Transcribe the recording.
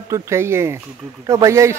तो चाहिए। तो भैया।